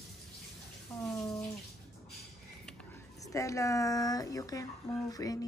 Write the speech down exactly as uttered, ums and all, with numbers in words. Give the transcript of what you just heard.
Oh. Stella, you can't move any.